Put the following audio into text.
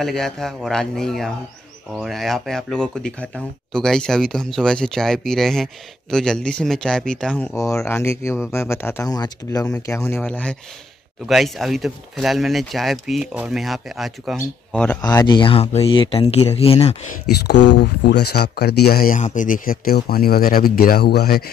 कल गया था और आज नहीं गया हूँ। और यहाँ पे आप लोगों को दिखाता हूँ। तो गाइस अभी तो हम सुबह से चाय पी रहे हैं, तो जल्दी से मैं चाय पीता हूँ और आगे के मैं बताता हूँ आज के ब्लॉग में क्या होने वाला है। तो गाइस अभी तो फ़िलहाल मैंने चाय पी और मैं यहाँ पे आ चुका हूँ। और आज यहाँ पे ये टंकी रखी है ना, इसको पूरा साफ़ कर दिया है। यहाँ पे देख सकते हो पानी वगैरह भी गिरा हुआ है।